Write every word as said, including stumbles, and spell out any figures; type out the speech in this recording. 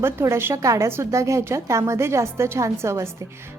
थोड्याशा काड्यासुद्धा घ्यायच्या, त्यामध्ये जास्त छान चव असते.